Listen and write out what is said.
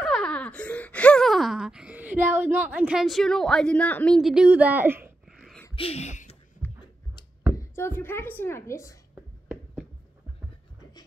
That was not intentional. I did not mean to do that. So if you're practicing like this,